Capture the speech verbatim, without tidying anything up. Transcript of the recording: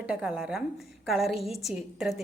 കളറും കളർ ഈ ചിത്രത്തിൽ.